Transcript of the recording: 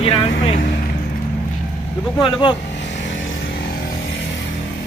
Kailangan mo eh. Lubog mo, lubog.